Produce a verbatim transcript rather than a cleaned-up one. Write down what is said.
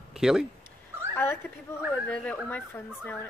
Keely? I like the people who are there, they're all my friends now, and